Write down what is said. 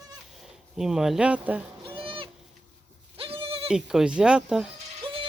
І малята, і козята.